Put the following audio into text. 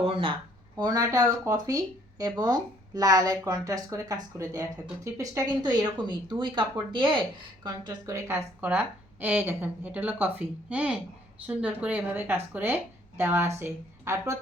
ওড়নাটাও coffee এবং লালের contrast করে কাজ করে দেওয়া থাকবে। থ্রি পিসটা কিন্তু এরকমই দুই কাপড় দিয়ে কন্ট্রাস্ট করে কাজ করা। এই দেখেন, এটা হলো কফি, হ্যাঁ, সুন্দর করে এভাবে কাজ করে দেওয়া আছে। আর।